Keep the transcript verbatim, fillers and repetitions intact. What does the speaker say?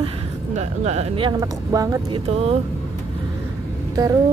nggak nggak ini yang nekuk banget gitu. Terus.